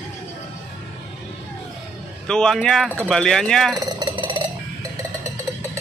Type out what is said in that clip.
Itu uangnya, kembaliannya.